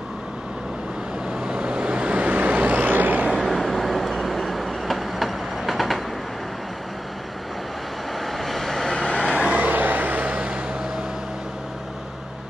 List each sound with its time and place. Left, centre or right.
1.4 s vehicle: right
3.3 s train: centre
8.3 s vehicle: centre
8.9 s vehicle: centre
9.2 s vehicle: right
9.5 s vehicle: right
10.3 s vehicle: right